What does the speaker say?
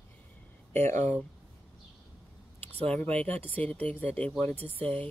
And so everybody got to say the things that they wanted to say.